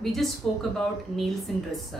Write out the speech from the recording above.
We just spoke about Nielsen research.